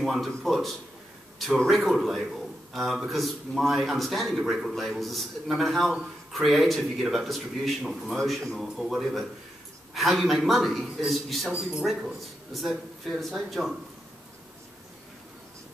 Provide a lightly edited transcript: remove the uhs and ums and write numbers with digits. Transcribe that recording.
One to put to a record label, because my understanding of record labels is no matter how creative you get about distribution or promotion or whatever, how you make money is you sell people records. Is that fair to say, John?